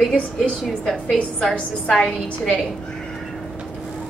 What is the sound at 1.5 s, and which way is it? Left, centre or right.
A woman's voice, left.